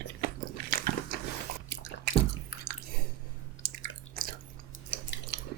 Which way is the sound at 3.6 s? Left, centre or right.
Right.